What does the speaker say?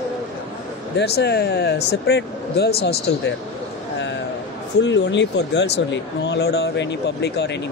There's a separate girls hostel there, full only for girls only, no allowed or any public or any.